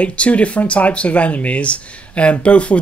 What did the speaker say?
Two different types of enemies, both with